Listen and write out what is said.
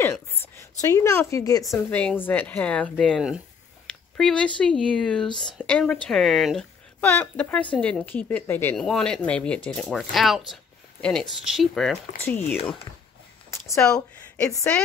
So you know if you get some things that have been previously used and returned, but the person didn't keep it, they didn't want it, maybe it didn't work out, and it's cheaper to you. So it says